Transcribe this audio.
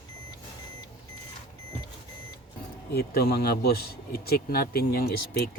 Ito mga boss, i-check natin yung speaker.